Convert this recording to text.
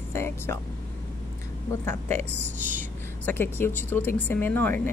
Aqui, ó. Vou botar teste. Só que aqui o título tem que ser menor, né?